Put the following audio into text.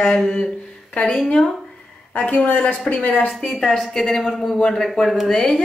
Cariño. Aquí una de las primeras citas que tenemos muy buen recuerdo de ella.